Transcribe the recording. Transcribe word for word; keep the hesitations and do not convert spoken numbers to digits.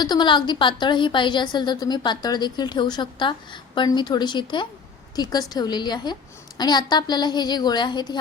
जर तुम्हाला अगदी पातळही पाहिजे असेल तर तुम्ही पातळ देखील ठेवू शकता, पण मी थोडीशी इथे थिकच ठेवलेली आहे. आणि आता आपल्याला हे जे गोळे आहेत.